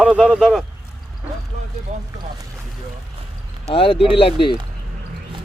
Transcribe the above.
ধরো ধরো ধরো। আরে দুটি লাগবে।